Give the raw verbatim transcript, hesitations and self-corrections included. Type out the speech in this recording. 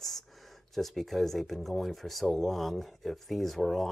Just because they've been going for so long. If these were on.